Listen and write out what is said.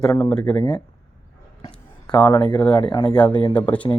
திறனும் இருக்குதுங்க. கால் அணைக்கிறது அணைக்காதது எந்த பிரச்சனையும்.